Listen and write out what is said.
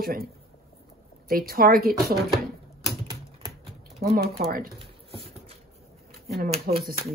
They target children. One more card. And I'm going to close this.